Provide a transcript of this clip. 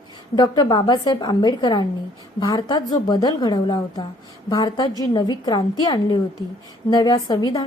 Doctor Babasaheb आंबेडकरांनी भारतात जो बदल घडवला होता, भारतात जी नवी क्रांती आणली होती, नव्या संविधान.